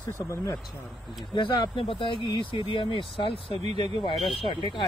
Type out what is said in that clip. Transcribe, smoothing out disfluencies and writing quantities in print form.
से समझ में अच्छा आ रहा है। जैसा आपने बताया कि इस एरिया में इस साल सभी जगह वायरस का अटैक आया।